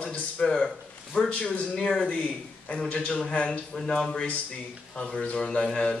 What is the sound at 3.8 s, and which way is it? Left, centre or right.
A man's voice, centre.